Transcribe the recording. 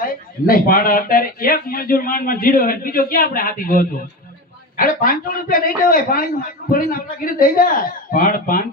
નહીં. પણ અત્યારે એક મજૂર માંડ માંડ જીડ્યો હોય, બીજો ક્યાં આપણે હાથી ગોતવો? અરે 500 રૂપિયા દઈ દેવાય, પાણી પડીને આપણા ઘરે દઈ જાય. પણ 500.